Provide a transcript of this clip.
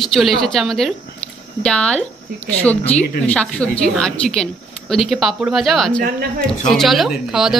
চলে এসেছে আমাদের ডাল, সবজি, শাকসবজি আর চিকেন। ওদিকে পাঁপড় ভাজাও আছে। তো চলো খাওয়া দাওয়া।